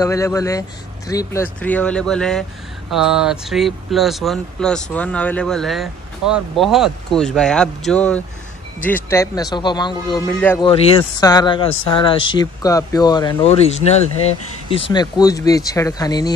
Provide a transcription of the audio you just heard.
Available है, 3+3 available है, 3+1+1 available है और बहुत कुछ भाई। आप जो जिस टाइप में सोफ़ा मांगोगे वो मिल जाएगा। और ये सारा का सारा शिप का pure and original है, इसमें कुछ भी छेड़खानी नहीं।